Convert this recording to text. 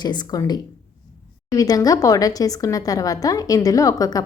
చేసుకోండి. ఈ విధంగా పౌడర్ చేసుకున్న తర్వాత ఇందులో ఒక కప్